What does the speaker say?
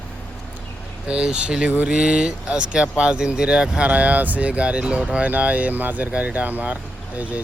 এই শিলিগুড়ি আজকে 5 দিন ধরে খাড়ায় আছে, গাড়ি লোড হয় না। এই মাঝের গাড়িটা আমার, এই যে।